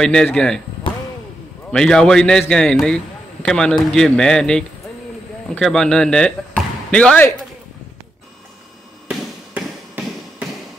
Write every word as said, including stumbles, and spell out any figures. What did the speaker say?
Next game. Man, you gotta wait next game, nigga. I don't care about nothing getting mad, nigga. I don't care about nothing that. Nigga, hey!